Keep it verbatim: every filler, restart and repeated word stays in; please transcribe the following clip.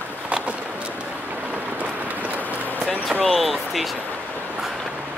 Central Station.